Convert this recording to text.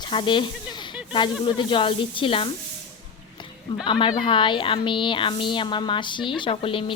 ছাদে গাছগুলোতে জল দিচ্ছিলাম। আমার ভাই, আমি, আমার মাসি সকলে মিলে।